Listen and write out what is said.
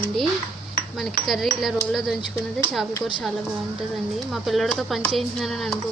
మనకి కర్రీ ఇలా రోల్లో దంచుకున్నది చేపల కూర చాలా బాగుంటుందండి. మా పిల్లడితో పని చేయించున్నానని అనుకో.